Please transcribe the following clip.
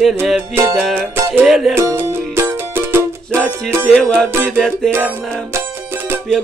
Ele é vida, Ele é luz, já te deu a vida eterna.